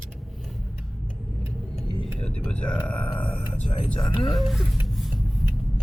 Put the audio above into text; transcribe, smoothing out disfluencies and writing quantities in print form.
어디 보자. 좌회전.